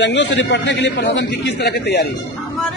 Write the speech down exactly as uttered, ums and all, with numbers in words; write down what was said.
दंगों से निपटने के लिए प्रशासन की किस तरह की तैयारी? हमारे।